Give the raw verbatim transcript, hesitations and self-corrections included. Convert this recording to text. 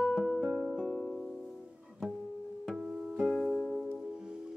(no speech)